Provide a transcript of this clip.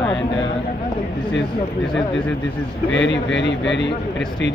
And this is very, very, very prestigious.